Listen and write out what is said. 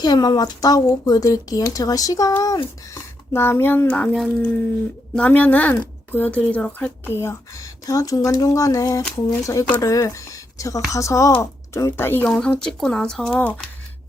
이렇게만 왔다고 보여드릴게요. 제가 시간 나면은 보여드리도록 할게요. 제가 중간중간에 보면서 이거를 제가 가서 좀 이따 이 영상 찍고 나서.